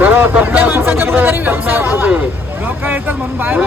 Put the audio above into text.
आपल्या माणसांचा कुठेतरी व्यवसाय व्हावा. लोक येतात म्हणून बाहेर.